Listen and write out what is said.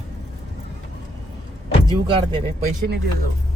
जीव काढते रे, पैसे नाही देत.